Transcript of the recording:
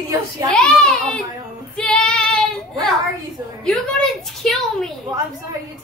Yoshi, I can go on my own. Dead. Where are you, Sawyer? You're gonna kill me. Well, I'm sorry. You.